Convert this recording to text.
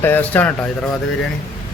ടേസ്റ്റാണ് കേട്ടോ ഹൈദരാബാദ് ബിരിയാണി.